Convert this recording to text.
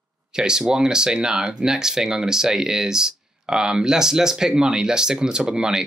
Okay, so what I'm going to say now, next thing I'm going to say is, let's pick money. Let's stick on the topic of money.